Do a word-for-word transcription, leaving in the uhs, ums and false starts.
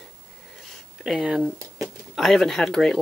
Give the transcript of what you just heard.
And I haven't had great